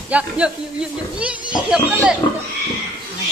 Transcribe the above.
Ya, ya, ya, ya, ya, ya, ya.